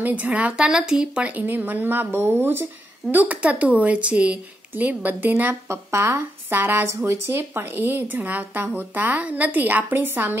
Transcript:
જણાવતા નથી, પણ એને મનમાં બહુ જ દુઃખ થતું હોય છે. એટલે બધેના પપ્પા સારા જ હોય છે, પણ એ જણાવતા હોતા નથી આપણી સામે.